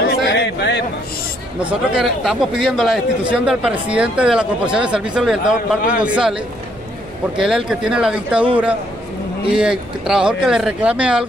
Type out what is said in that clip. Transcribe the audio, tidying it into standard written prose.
Nosotros estamos pidiendo la destitución del presidente de la Corporación de Servicios Libertador, Marcos González, porque él es el que tiene la dictadura y el trabajador que le reclame algo.